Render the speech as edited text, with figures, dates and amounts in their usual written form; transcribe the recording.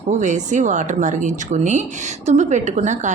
వేసి వాటర్ మరిగించుకుని తుమ్మి పెట్టుకున్న.